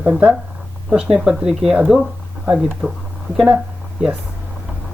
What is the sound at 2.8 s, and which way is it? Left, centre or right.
Speech, right.